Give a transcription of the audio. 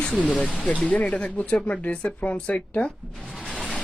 সুন্দর একটা ডিজাইন। এটা থাকবে হচ্ছে আপনার ড্রেসের ফ্রন্ট সাইডটা।